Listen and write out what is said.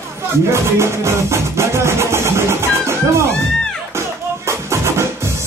You guys are young enough. I got the energy. Come on.